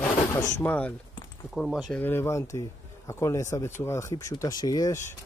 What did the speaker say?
חשמל וכל מה שרלוונטי, הכל נעשה בצורה הכי פשוטה שיש.